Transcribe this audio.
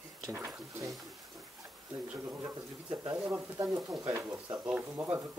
Dziękuję. Grzegorz Mroziak z Gliwice.pl. Ja mam pytanie o Tomka Jodłowca, bo w umowach